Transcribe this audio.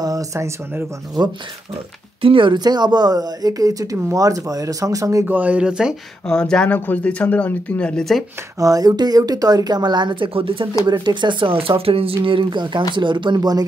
Signs भनेर भनौँ हो। तिनीहरू चाहिँ अब एकैचोटि मर्ज भएर सँगसँगै गएर चाहिँ जान खोज्दैछन् र अनि तिनीहरूले चाहिँ एउटै एउटै तरिकामा लान चाहिँ खोज्दैछन्। त्यही भएर Texas software engineering काउन्सिलहरू पनि बनेका।